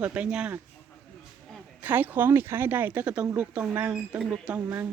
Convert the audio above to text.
ค่อยไปยาก ขายของนี่ขายได้แต่ก็ต้องลุกต้องนั่งต้องลุกต้องนั่ง